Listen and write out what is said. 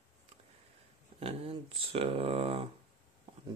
And on